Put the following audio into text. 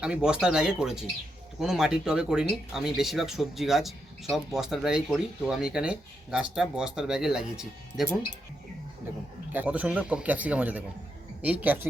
আমি বস্তার ব্যাগে করেছি, কোনো মাটির টবে করিনি। আমি বেশিরভাগ সবজি গাছ সব বস্তার ব্যাগেই করি। তো আমি এখানে গাছটা বস্তার ব্যাগে লাগিয়েছি। দেখুন দেখুন কত সুন্দর ক্যাপসিকাম হয়েছে। দেখুন এই ক্যাপসিকাম।